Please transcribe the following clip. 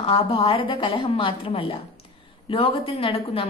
ആ ഭാരത കലഹം മാത്രമല്ല, ലോകത്തിൽ നടക്കുന്ന.